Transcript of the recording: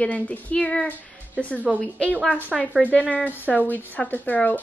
Get into here. This is what we ate last night for dinner, so we just have to throw